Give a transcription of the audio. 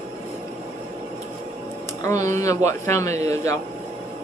I don't know what time it is, y'all.